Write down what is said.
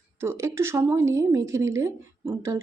তো একটু সময় নিয়ে মেখে নিলে মুগ ডালটা।